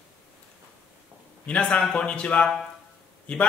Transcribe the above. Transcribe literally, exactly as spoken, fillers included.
皆さんこんにちは。茨